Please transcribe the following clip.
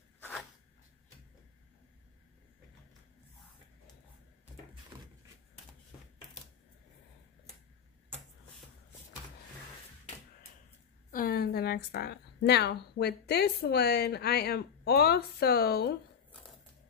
And the next dot. Now, with this one, I am also